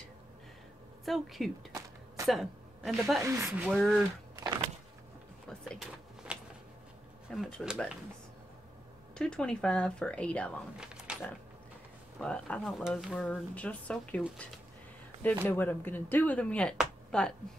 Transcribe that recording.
So cute. So, and the buttons were, let's see, how much were the buttons? $2.25 for 8 of them. So, but I thought those were just so cute. Don't know what I'm going to do with them yet, but